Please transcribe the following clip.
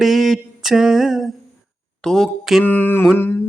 തോക്കിൻ മുൻ.